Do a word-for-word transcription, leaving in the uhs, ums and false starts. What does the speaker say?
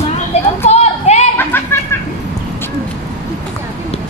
Second four, game!